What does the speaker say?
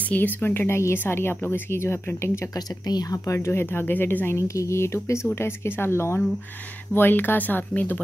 Sleeves printed है। ये सारी आप लोग इसकी जो है प्रिंटिंग चेक कर सकते हैं। यहाँ पर जो है धागे से डिज़ाइनिंग की गई। ये 2 पीस सूट है, इसके साथ लॉन वॉयल का साथ में।